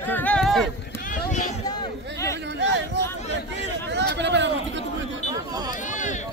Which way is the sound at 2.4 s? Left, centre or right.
Right.